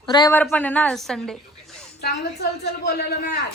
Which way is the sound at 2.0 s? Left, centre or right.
Left.